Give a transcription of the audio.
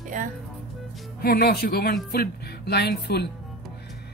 Yeah. Oh no, she got one full line full.